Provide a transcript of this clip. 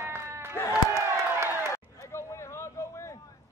Hey, go win it, huh? Go win.